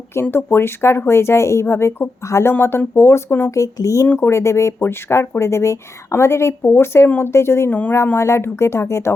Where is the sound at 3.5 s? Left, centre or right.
Left.